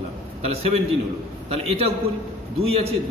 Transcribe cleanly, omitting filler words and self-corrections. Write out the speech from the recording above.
তাহলে 17 হলো। তাহলে এটাও করি, 2 আছে।